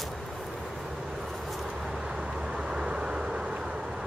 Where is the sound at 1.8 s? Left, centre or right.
Centre.